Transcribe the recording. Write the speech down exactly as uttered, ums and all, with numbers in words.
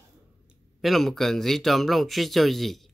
Bây giờ một cần gì trong lòng chỉ cho gì.